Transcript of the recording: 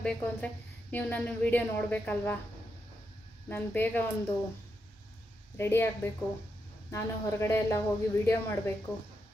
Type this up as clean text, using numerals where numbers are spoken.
ಬೇಕು ಅಂದರೆ ನೀವು ನನ್ನ ವೀಡಿಯೋ ನೋಡಬೇಕಲ್ವಾ? ನಾನು ಬೇಗ ಒಂದು ರೆಡಿ ಆಗಬೇಕು, ನಾನು ಹೊರಗಡೆ ಎಲ್ಲ ಹೋಗಿ ವೀಡಿಯೋ ಮಾಡಬೇಕು.